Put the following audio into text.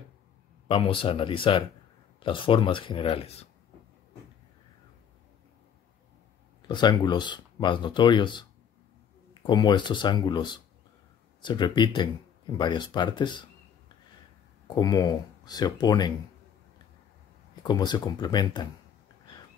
Vamos a analizar las formas generales, los ángulos más notorios, cómo estos ángulos se repiten en varias partes, cómo se oponen y cómo se complementan.